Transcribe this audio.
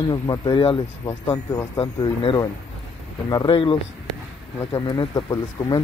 Daños materiales, bastante, bastante dinero en arreglos. La camioneta, pues les comento.